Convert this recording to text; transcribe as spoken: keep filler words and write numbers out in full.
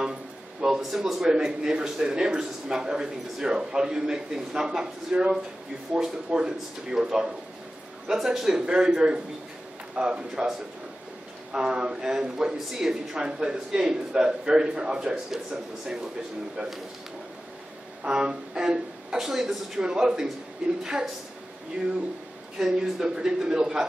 Well, the simplest way to make neighbors stay the neighbors is to map everything to zero. How do you make things not map to zero? You force the coordinates to be orthogonal. That's actually a very, very weak uh, contrastive term. Um, and what you see if you try and play this game is that very different objects get sent to the same location in the bed. Um, and actually, this is true in a lot of things. In text, you can use the predict the middle patch.